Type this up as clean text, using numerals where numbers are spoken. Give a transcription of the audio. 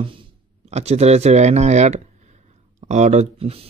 अच्छी तरह से रहना यार। और।